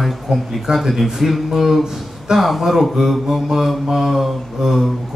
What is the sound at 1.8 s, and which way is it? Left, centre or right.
Speech, centre.